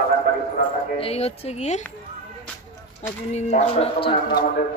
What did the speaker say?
এই হচ্ছে গিয়ে অবনীন্দ্রনাথ ঠাকুর।